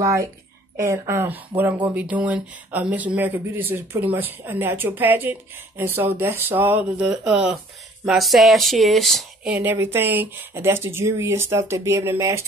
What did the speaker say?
Like, and what I'm going to be doing, Miss American Beauties is pretty much a natural pageant. And so that's all of the my sashes and everything. And that's the jewelry and stuff to be able to match.